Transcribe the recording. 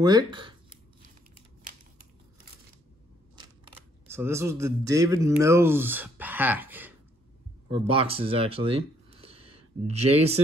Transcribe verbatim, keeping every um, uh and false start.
Quick. So this was the David Mills pack, or boxes actually. Jason.